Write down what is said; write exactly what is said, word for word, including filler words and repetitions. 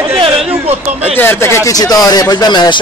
Gyere nyugodtan, menj! Gyertek egy kicsit arrébb, hogy bemehess.